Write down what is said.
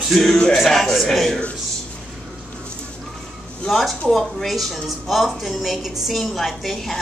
To taxpayers. Large corporations often make it seem like they have